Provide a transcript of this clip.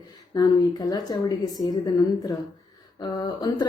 ನಾನು ಈ ಕಲಾಚಾವಡಿಗೆ ಸೇರಿದ ನಂತರ ಒಂಥರ.